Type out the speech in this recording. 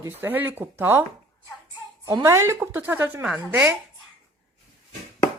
어딨어, 헬리콥터? 엄마 헬리콥터 찾아주면 안 돼?